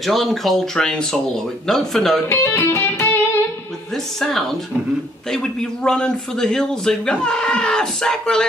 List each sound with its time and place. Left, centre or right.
0.0 s speech: centre
2.2 s music: left
3.9 s a man's voice: centre